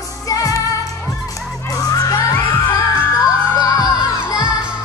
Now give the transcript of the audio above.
Пусть кажется, что сложно.